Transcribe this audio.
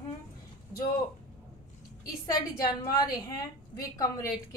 जो इस डिजाइन में आ रहे हैं वे कम रेट के।